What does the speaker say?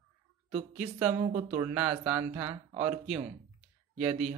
तो किस समूह को तोड़ना आसान था और क्यों? यदि।